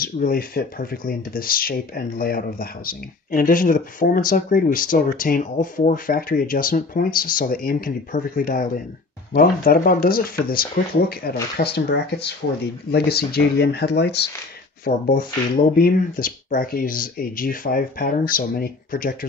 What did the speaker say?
Really fit perfectly into the shape and layout of the housing. In addition to the performance upgrade, we still retain all four factory adjustment points so the aim can be perfectly dialed in. Well, that about does it for this quick look at our custom brackets for the legacy JDM headlights. For both the low beam, this bracket uses a G5 pattern, so many projectors